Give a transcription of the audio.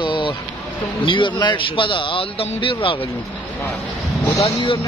نیو ایر نایټ شپه ده، هلته موږ ډېر راغلي یو، خو دا نیو ایر.